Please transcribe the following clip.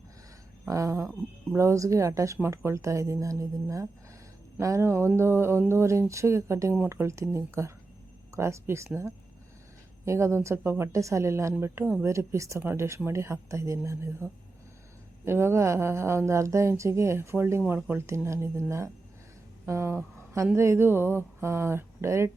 ಬ್ಲೌಸ್ಗೆ attach ಮಾಡ್ಕೊಳ್ತಾ ಇದ್ದೀನಿ ನಾನು ಇದನ್ನು. ನಾನು 1.5 ಇಂಚಿಗೆ ಕಟಿಂಗ್ ಮಾಡ್ಕೊಳ್ತೀನಿ ಕ್ರಾಸ್ ಪೀಸ್ನ. ಈಗ ಅದೊಂದು ಸ್ವಲ್ಪ ಬಟ್ಟೆ ಸಾಲಿಲ್ಲ ಅಂದ್ಬಿಟ್ಟು ಬೇರೆ ಪೀಸ್ ತೊಗೊಂಡು ಅಡ್ಜಸ್ಟ್ ಮಾಡಿ ಹಾಕ್ತಾಯಿದ್ದೀನಿ ನಾನಿದು. ಇವಾಗ ಒಂದು ಅರ್ಧ ಇಂಚಿಗೆ ಫೋಲ್ಡಿಂಗ್ ಮಾಡ್ಕೊಳ್ತೀನಿ ನಾನು ಇದನ್ನು. ಅಂದರೆ ಇದು ಡೈರೆಕ್ಟ್.